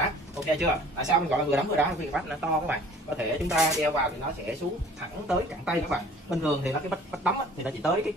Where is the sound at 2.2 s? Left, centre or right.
Centre.